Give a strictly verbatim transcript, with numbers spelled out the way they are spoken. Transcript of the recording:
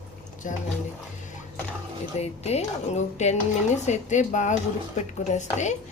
చాలండి. ఇదైతే ఇంకొక టెన్ మినిట్స్ అయితే బాగా ఉడకపెట్టుకునేస్తే.